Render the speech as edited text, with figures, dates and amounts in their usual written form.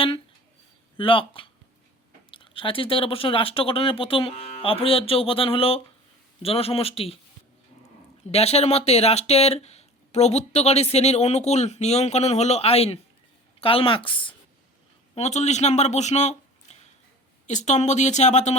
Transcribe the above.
Lock. 37 দাগের প্রশ্ন, রাষ্ট্র গঠনের প্রথম অপরিহার্য উপাদান হলো জনসমষ্টি। ড্যাশের মতে রাষ্ট্রের প্রভুত্বকারী শ্রেণীর অনুকূল নিয়মকানুন হলো আইন। Karl Marx. 39 নম্বর প্রশ্ন, স্তম্ভ দিয়েছে আবার তোমার।